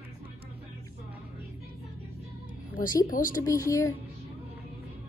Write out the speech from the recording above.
Was he supposed to be here?